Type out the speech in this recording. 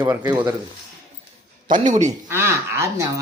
பாருங்க, கை உதறுது. தண்ணி குடி. ஆ.